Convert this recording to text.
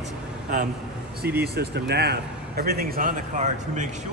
CD system, nav, everything's on the car to make sure.